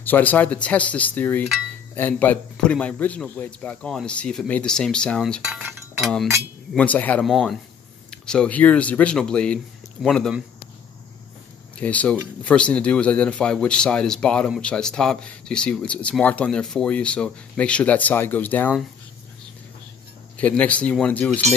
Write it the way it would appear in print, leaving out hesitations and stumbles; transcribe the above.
So I decided to test this theory, and by putting my original blades back on to see if it made the same sound once I had them on. So here's the original blade, one of them. Okay, so the first thing to do is identify which side is bottom, which side is top. So you see it's marked on there for you, so make sure that side goes down. Okay, the next thing you want to do is make